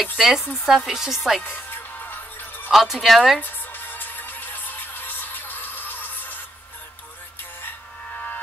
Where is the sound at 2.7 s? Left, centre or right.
Centre.